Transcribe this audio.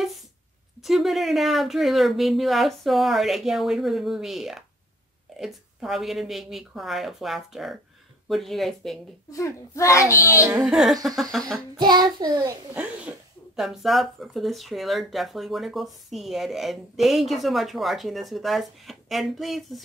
This 2 minute and a half trailer made me laugh so hard. I can't wait for the movie. It's probably going to make me cry of laughter. What did you guys think? Funny! Definitely. Thumbs up for this trailer. Definitely want to go see it. And thank you so much for watching this with us. And please